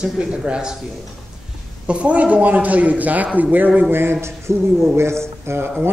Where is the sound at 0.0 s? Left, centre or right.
Centre.